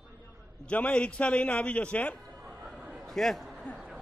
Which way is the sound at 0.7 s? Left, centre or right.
Centre.